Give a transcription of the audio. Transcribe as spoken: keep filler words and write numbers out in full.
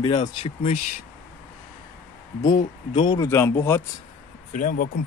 Biraz çıkmış. Bu doğrudan bu hat fren vakum.